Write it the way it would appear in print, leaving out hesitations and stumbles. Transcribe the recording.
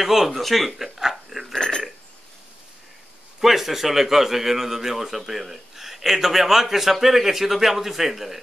Secondo. Sì. Queste sono le cose che noi dobbiamo sapere. E dobbiamo anche sapere che ci dobbiamo difendere.